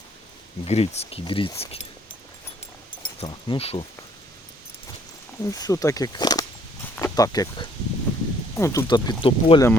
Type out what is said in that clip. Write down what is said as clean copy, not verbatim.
Грицькі, грицькі. Так, ну що. Ну все так як. Ну тут під тополями.